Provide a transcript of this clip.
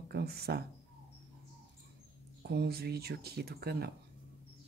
Cansar com os vídeos aqui do canal.